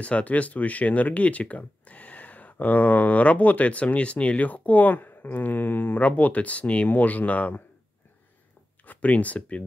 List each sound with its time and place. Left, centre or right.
0.0 s speech: left
8.8 s speech: left